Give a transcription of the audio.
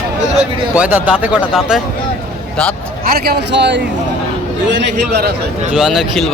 কয় দাঁত? দাঁতে কটা? দাঁতে দাঁত? আর কেমন ছয়। জোয়ানের খিল।